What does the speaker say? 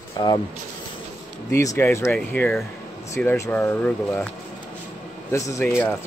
These guys right here, see, there's our arugula. This is a